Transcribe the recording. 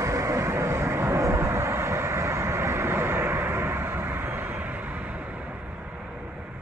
(no speech)